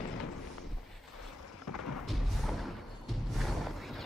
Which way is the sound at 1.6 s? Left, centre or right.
Left.